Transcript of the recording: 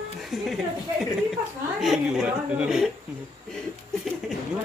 Iya.